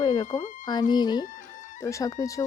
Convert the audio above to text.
এরকম নিয়ে নিই। তো সব কিছু।